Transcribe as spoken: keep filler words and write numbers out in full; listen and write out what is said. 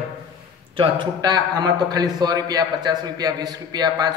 જો આ છૂટા આમાં તો ખાલી સો રૂપિયા, પચાસ રૂપિયા, વીસ રૂપિયા, પાંચ.